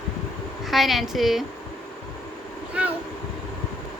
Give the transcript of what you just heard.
Hi Nancy. Hi.